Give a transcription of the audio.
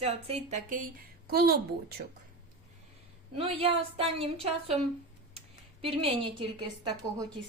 Оцей такий колобочок. Ну, я останнім часом пельмені тільки з такого тіста.